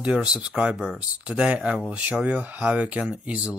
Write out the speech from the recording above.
Dear subscribers, today I will show you how you can easily